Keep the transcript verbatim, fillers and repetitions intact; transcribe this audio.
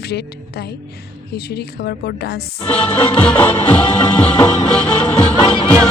Favourite, তাই খিচুড়ি খাওয়ার পর ডান্স।